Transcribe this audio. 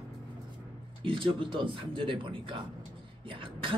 1절부터 3절에 보니까 이 악한